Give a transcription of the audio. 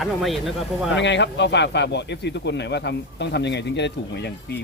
ออกมาอีกนะครับเพราะว่า ทำยังไงครับเราฝากบอก FC ทุกคนหน่อยว่าต้องทำยังไงถึงจะได้ถูกหวยอย่างพี่